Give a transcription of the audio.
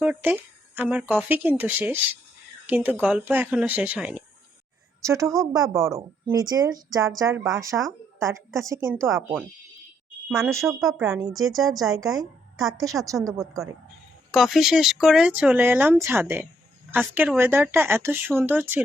করতে আমার কফি কিন্তু শেষ, কিন্তু গল্প এখনো শেষ হয়নি। ছোট হোক বা বড়, নিজের যার যার বাসা তার কাছে কিন্তু আপন। মানুষ হোক বা প্রাণী, যে যার জায়গায় থাকতে স্বাচ্ছন্দ্য বোধ করে। কফি শেষ করে চলে এলাম ছাদে। আজকের ওয়েদারটা এত সুন্দর ছিল।